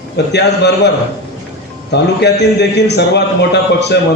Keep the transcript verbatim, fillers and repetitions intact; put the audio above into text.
पण त्याचबरोबर तालुक्यातील देखील सर्वात मोठा पक्ष.